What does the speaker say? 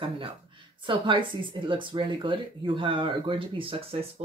Coming up. So Pisces, it looks really good. You are going to be successful.